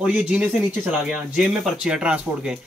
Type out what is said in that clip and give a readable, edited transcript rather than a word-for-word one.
और ये जीने से नीचे चला गया, जेब में पर्चे है ट्रांसपोर्ट के।